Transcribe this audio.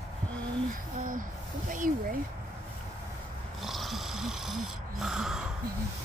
What about you, Ray?